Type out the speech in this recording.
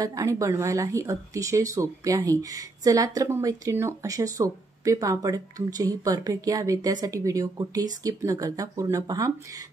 आणि बनवायलाही अतिशय सोपे आहे. चला तर मग मैत्रिणींनो, असे सोपे पापड तुमचेही परफेक्ट यावे त्यासाठी व्हिडिओ कुठेही स्किप न करता पूर्ण पहा.